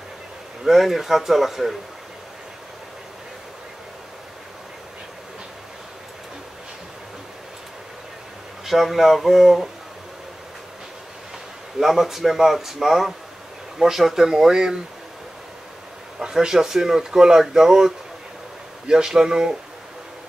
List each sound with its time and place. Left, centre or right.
0.7 s speech: centre
8.6 s speech: centre
11.8 s speech: centre
16.2 s speech: centre